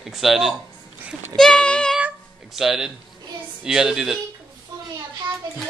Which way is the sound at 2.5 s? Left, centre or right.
Centre.